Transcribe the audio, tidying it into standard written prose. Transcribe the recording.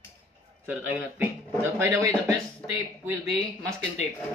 So that I will not paint. By the way, the best tape will be masking tape.